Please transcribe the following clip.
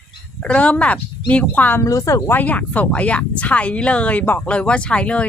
เริ่มแบบมีความรู้สึกว่าอยากสวยอะใช้เลยบอกเลยว่าใช้เลย